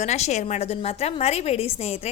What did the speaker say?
Share ಮಾಡೋದನ್ನ ಮಾತ್ರ ಮರಿಬೇಡಿ ಸ್ನೇಹಿತರೆ.